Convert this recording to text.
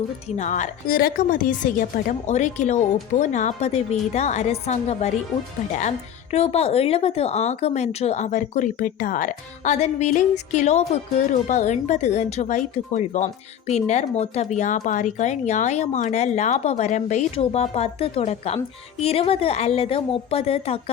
வலியுறுத்தினார். இறக்குமதி செய்யப்படும் ஒரு கிலோ உப்பு 40% அரசாங்க வரி உட்பட ரூபாய் 70 ஆகும் என்று அவர் குறிப்பிட்டார். அதன் விலை கிலோவுக்கு ரூபாய் 80 என்று வைத்துக் கொள்வோம். பின்னர் மொத்த வியாபாரிகள் நியாயமான லாப வரம்பை ரூபாய் 10 தொடக்கம் 20 அல்லது 30 தக்க.